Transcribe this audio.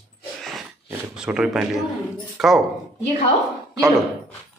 ये देखो स्वेटर भी पहन लिया। खाओ, ये खाओ, खा लो।